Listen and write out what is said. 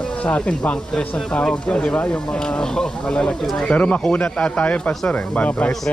Sa atin, bankrest ang tawag dyan, di ba? Yung mga malalaki na. Pero makunat ata yun, Pastor, eh. Mga Bantres.